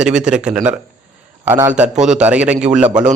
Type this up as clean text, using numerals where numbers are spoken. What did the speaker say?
தெரிவித்திருக்கின்றனர். ஆனால் தற்போது தரையிறங்கியுள்ள பலூன்.